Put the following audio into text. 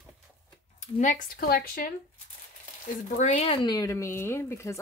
Next collection is brand new to me because